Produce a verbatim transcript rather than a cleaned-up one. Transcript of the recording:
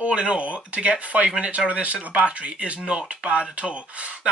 All in all, to get five minutes out of this little battery is not bad at all. Now,